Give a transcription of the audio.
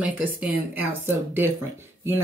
Make us stand out so different.